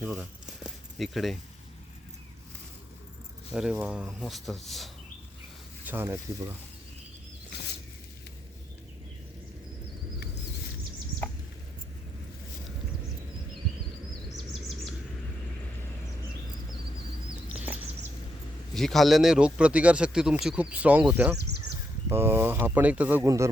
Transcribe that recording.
हे बघा इकडे, अरे वा मस्तच छान आहे ती बघा. ही खाल्ल्याने रोगप्रतिकारशक्ती तुमची खूप स्ट्रॉंग होते. हा पण एक त्याचा गुणधर्म.